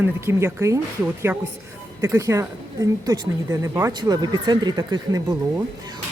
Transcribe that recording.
Вони такі м'якенькі, от якось таких я точно ніде не бачила, в Епіцентрі таких не було.